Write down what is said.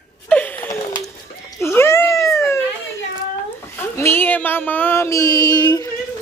Yeah. Me and my mommy.